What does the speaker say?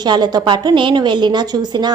విషయాలతో పాటు నేను వెళ్ళిన చూసిన